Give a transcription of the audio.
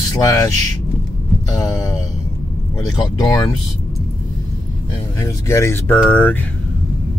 Slash, what do they call it, dorms. And here's Gettysburg.